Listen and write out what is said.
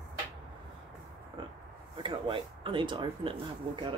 I can't wait. I need to open it and have a look at it.